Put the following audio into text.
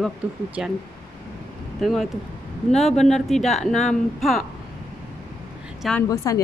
Waktu hujan. Tengok itu, benar-benar tidak nampak. Jangan bosan ya.